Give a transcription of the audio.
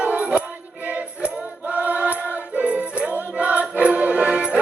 Суботу, в суботу.